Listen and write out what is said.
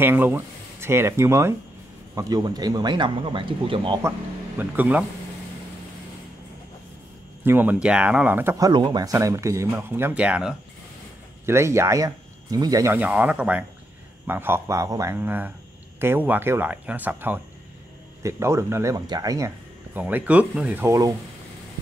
Khen luôn á, xe đẹp như mới. Mặc dù mình chạy mười mấy năm đó các bạn, chiếc Future 1 á, mình cưng lắm. Nhưng mà mình chà nó là nó chóc hết luôn các bạn. Sau này mình kinh nghiệm mà không dám chà nữa. Chỉ lấy vải á, những miếng vải nhỏ nhỏ đó các bạn, bạn thọt vào các bạn kéo qua kéo lại cho nó sạch thôi. Tuyệt đối đừng nên lấy bằng chải nha, còn lấy cước nữa thì thua luôn.